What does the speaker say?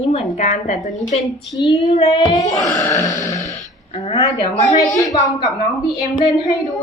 นี่เหมือนกันแต่ตัวนี้เป็น T-Rex เดี๋ยวมาให้พี่บอมกับน้องบีเอ็มเล่นให้ดู